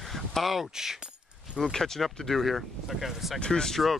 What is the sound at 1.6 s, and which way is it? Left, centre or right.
Speech, centre.